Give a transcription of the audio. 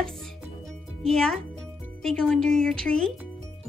Yeah, they go under your tree.